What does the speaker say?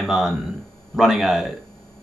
I'm running a